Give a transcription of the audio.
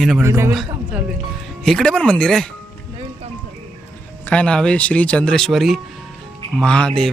नवीन काम चालू आहे. इकडे पण मंदिर आहे. नवीन काम चालू आहे. काय नाव आहे? श्री चंद्रेश्वरी महादेव.